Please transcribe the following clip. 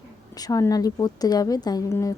স্বর্ণালী পড়তে যাবে, তাই জন্য।